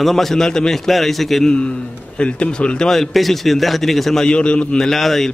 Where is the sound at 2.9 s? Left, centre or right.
Centre.